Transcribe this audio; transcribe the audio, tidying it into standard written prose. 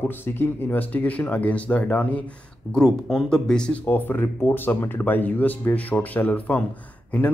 Seeking investigation against the Adani Group on the basis of a report submitted by US-based short seller firm.